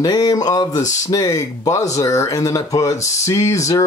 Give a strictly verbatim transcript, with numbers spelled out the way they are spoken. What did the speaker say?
Name of the snake, buzzer, and then I put C zero.